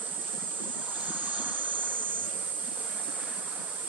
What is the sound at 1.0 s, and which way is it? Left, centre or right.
Waves, right.